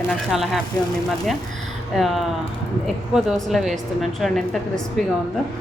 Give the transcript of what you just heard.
నాకు చాలా హ్యాపీ ఉంది. ఈ మధ్య ఎక్కువ దోశలే వేస్తున్నాను. చూడండి ఎంత క్రిస్పీగా ఉందో.